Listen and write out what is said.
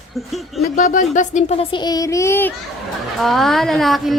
Nagbabalbas din pala si Eric. Ah, lalaki.